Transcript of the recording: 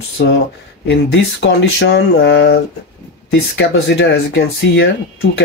So in this condition, this capacitor, as you can see here, two